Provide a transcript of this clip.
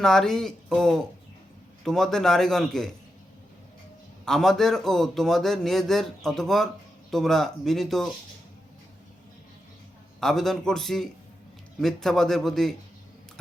নারী ও তোমাদের নারীগণকে আমাদের ও তোমাদের নিজেদের অতঃপর তোমরা বিনীত আবেদন করছি মিথ্যাবাদের প্রতি।